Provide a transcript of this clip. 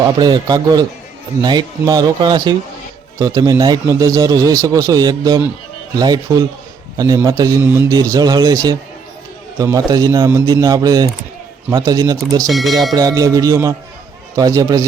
આપણે કાગોળ નાઇટમાં રોકાણા છીએ, તો તમે નાઇટનો નજારો જોઈ શકો છો, એકદમ લાઇટફુલ અને માતાજીનું મંદિર ઝળહળે છે. તો માતાજીના મંદિરના આપણે માતાજીના તો દર્શન કર્યા આપણે આગલા વિડીયોમાં. તો આજે આપણે.